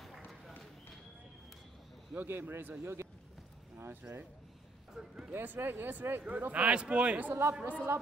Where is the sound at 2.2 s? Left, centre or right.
Right.